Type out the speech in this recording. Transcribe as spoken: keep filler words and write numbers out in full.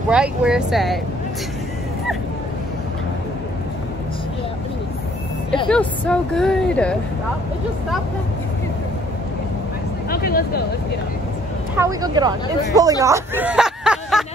Right where it's at. It feels so good. Stop. It just stopped. Okay, let's go. Let's get on. How we gonna get on? It's pulling off.